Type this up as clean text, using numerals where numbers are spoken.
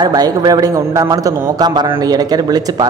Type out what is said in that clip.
Bike ഇവിടെ എവിടെയെങ്കിലും ഉണ്ടാമണത്ത് നോക്കാൻ പറഞ്ഞിട്ടുണ്ട്. ഇടയ്ക്കാർ വിളിച്ച്.